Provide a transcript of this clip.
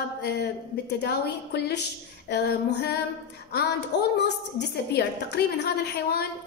بالتداوي كلش مهم، and almost disappeared. تقريبا هذا الحيوان.